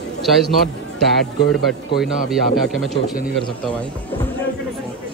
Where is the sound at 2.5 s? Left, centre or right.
Centre.